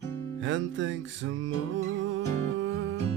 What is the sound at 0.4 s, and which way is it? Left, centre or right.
Music, right.